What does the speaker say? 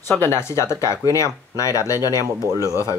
Shop Trần Đạt xin chào tất cả quý anh em. Nay đặt lên cho anh em một bộ lửa phải.